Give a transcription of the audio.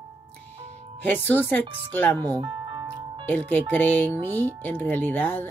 Jesús exclamó: El que cree en mí, en realidad